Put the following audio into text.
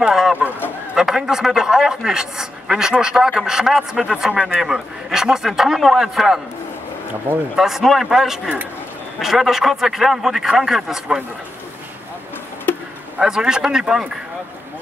Habe, dann bringt es mir doch auch nichts, wenn ich nur starke Schmerzmittel zu mir nehme. Ich muss den Tumor entfernen. Jawohl. Das ist nur ein Beispiel. Ich werde euch kurz erklären, wo die Krankheit ist, Freunde. Also ich bin die Bank.